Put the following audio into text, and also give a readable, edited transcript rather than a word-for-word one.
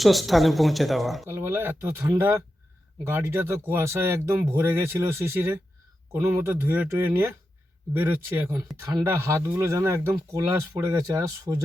স্থানে পৌঁছে দেওয়া। সকালবেলা এত ঠান্ডা, গাড়িটা তো কুয়াশায় একদম ভরে গেছিলো শিশিরে, কোনো মতো ধুয়ে টুয়ে নিয়ে বেরোচ্ছি এখন। ঠান্ডা হাতগুলো যেন একদম কোলাস পড়ে গেছে, আর সোজা।